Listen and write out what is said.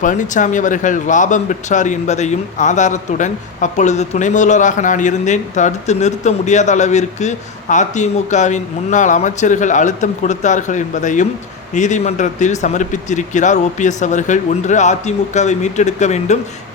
பழனிசாமி அவர்கள் லாபம் பெற்றார் என்பதையும் ஆதாரத்துடன், அப்பொழுது துணை முதல்வராக நான் இருந்தேன், தடுத்து நிறுத்த முடியாத அளவிற்கு அதிமுகவின் முன்னாள் அமைச்சர்கள் அழுத்தம் கொடுத்தார்கள் என்பதையும் நீதிமன்றத்தில் சமர்ப்பித்திருக்கிறார் ஓபிஎஸ் அவர்கள். ஒன்று, அதிமுகவை மீட்டெடுக்க வேண்டும்.